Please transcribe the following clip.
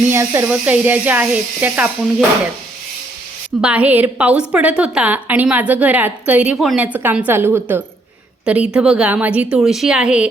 मी या सर्व कैऱ्या ज्या आहेत त्या कापून घेतल्यात. बाहेर पाऊस पडत होता आणि माझं घरात कैरी फोडण्याचं काम चालू होतं. तर इथं बघा, माझी तुळशी आहे.